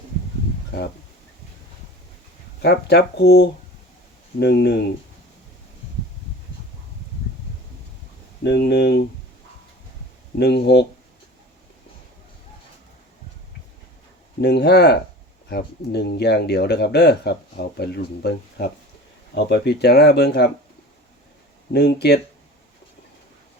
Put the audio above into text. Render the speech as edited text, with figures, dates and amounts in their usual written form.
ครับ ครับจับคู่11 11 16 15ครับหนึ่งอย่างเดียวนะครับเด้อครับ เอาไปลุ้นเบิ้งครับ เอาไปพิจารณาเบิ้งครับ17